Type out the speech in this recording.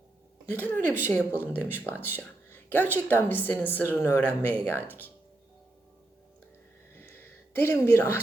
Neden öyle bir şey yapalım demiş padişah. Gerçekten biz senin sırrını öğrenmeye geldik. Derin bir ah.